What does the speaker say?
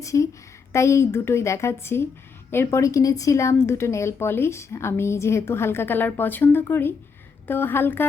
তাই এই দুটোই দেখাচ্ছি। এরপরে কিনেছিলাম দুটো নেল পলিশ। আমি যেহেতু হালকা কালার পছন্দ করি, তো হালকা।